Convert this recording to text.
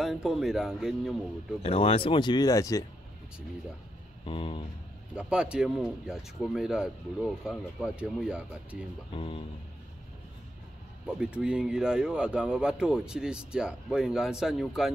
Mpomeranga ennyo mu buto. Eno wansi mu kibira kye. Mu kibira. Nga part emu yakikomera bulooka, nga part emu yakatimba. Bobi tuyingirayo, agamba, "Bato, kiri kitya?" Boy, nga nsanyuka.